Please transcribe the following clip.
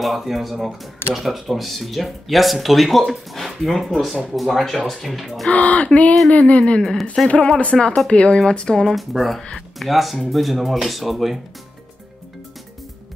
Alat jedan za nokte. Znaš šta, eto, to mi se sviđa. Ja sam toliko, imam puno samopouzdanja, ali skinut. Ne, ne, ne, ne, ne. Stani, prvo mora se natopi ovim acetonom. Bruh. Ja sam ubeđen da može da se odvoji.